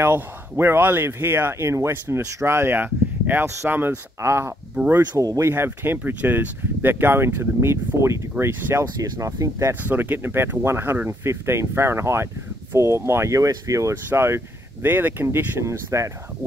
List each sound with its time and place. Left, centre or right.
0.0 s speech: right
4.2 s speech: right
8.5 s speech: right
9.0 s speech: right
9.8 s speech: right
13.3 s speech: right
14.0 s speech: right
15.9 s speech: right